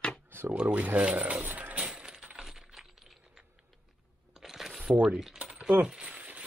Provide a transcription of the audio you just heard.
So what do we have? 40. Oh.